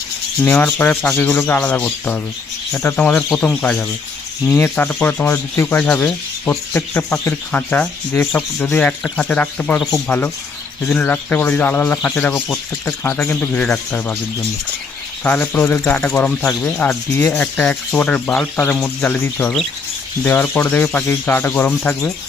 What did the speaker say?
নেওয়ার পরে পাখিগুলোকে আলাদা করতে হবে, এটা তোমাদের প্রথম কাজ হবে। নিয়ে তারপরে তোমাদের দ্বিতীয় কাজ হবে প্রত্যেকটা পাখির খাঁচা, যেসব যদি একটা খাঁচা রাখতে পারো তো খুব ভালো, যদি না রাখতে পারো, যদি আলাদা আলাদা খাঁচা রাখো, প্রত্যেকটা খাঁচা কিন্তু ঘিরে রাখতে হবে পাখির জন্য, তাহলে পরে ওদের গাটা গরম থাকবে। আর দিয়ে একটা 100 ওয়াটের বাল্ব তাদের মধ্যে জ্বালিয়ে দিতে হবে। দেওয়ার পরে দেখবে পাখির গাটা গরম থাকবে।